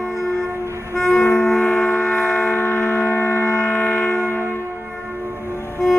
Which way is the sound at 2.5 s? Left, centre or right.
Left.